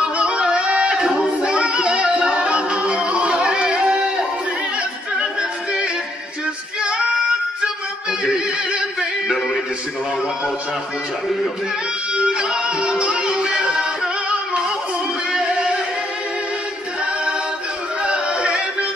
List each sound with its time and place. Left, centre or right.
0.0 s a sound: right
1.6 s music: right
6.8 s female singing: right
7.6 s opera: right
12.1 s music: right
17.0 s choir: right
18.0 s music: right